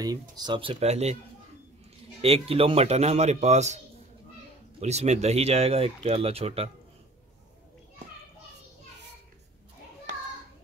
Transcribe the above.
सबसे पहले 1 kilo mutton है हमारे पास और इसमें दही जाएगा एक प्याला छोटा।